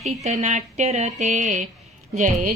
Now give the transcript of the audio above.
नाट्यरते. जय.